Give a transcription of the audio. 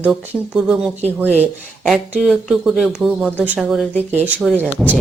দক্ষিণ পূর্বমুখী হয়ে একটু একটু করে ভূমধ্যসাগরের দিকে সরে যাচ্ছে।